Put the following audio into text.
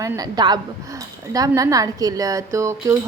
মানে ডাব, ডাব না নারকেল, তো কেউ।